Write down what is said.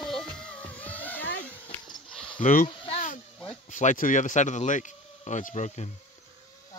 Lou? What? Fly to the other side of the lake. Oh, it's broken.